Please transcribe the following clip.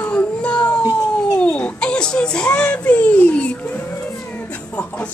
No! And she's heavy.